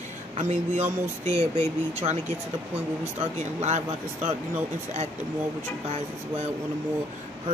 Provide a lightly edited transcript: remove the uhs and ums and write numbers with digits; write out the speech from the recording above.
I mean, we almost there, baby. Trying to get to the point where we start getting live. I can start, you know, interacting more with you guys as well on a more